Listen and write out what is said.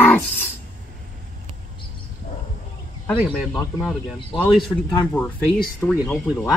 Yes! I think I may have knocked them out again. Well, at least for time for phase 3 and hopefully the last.